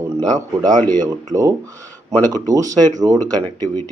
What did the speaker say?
ఉన్న హుడా లేఅవుట్లో మనకు two side road connectivity.